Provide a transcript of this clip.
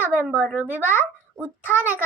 November রবিবার উত্থান।